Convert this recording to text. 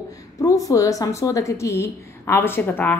Proof संशोधक की आवश्यकता।